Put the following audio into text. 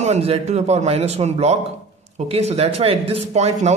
1 z to the power minus 1 block. Okay, so that's why at this point now